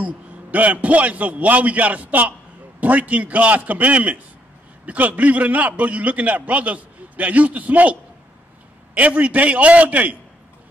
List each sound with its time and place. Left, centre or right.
0.0 s a man's voice: right